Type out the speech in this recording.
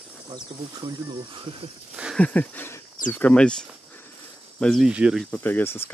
Quase que eu vou pro chão de novo. Você fica mais ligeiro aqui pra pegar essas.